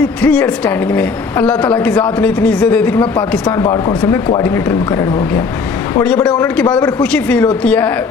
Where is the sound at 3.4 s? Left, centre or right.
Centre.